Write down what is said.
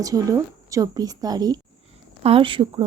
আজ হলো 24 তারিখ আর শুক্রবার।